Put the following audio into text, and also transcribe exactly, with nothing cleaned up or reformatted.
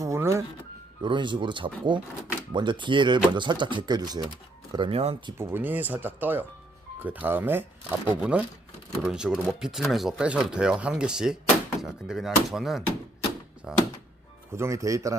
부분을 이런 식으로 잡고 먼저 뒤에를 먼저 살짝 제껴주세요. 그러면 뒷부분이 살짝 떠요. 그 다음에 앞부분을 이런 식으로 뭐 비틀면서 빼셔도 돼요. 한 개씩. 자, 근데 그냥 저는 자, 고정이 돼 있다는.